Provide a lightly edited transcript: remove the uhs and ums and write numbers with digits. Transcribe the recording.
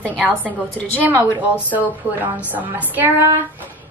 Else than go to the gym. I would also put on some mascara.